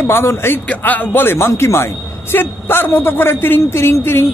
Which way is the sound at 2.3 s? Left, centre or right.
Left.